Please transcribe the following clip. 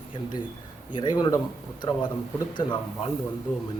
என்று இறைவனிடம் உத்தரவாதம் கொடுத்து நாம் வாழ்ந்து வந்தோம்.